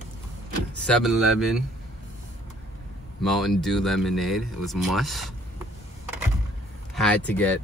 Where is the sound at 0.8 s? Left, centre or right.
Centre.